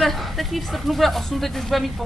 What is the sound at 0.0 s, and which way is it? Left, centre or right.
Speech, centre.